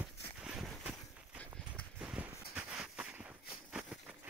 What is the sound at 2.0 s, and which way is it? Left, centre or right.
Clip-clop, centre.